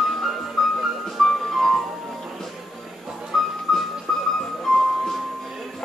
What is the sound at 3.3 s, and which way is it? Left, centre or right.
Music, centre.